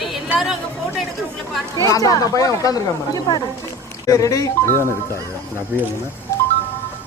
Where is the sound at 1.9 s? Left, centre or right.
Left.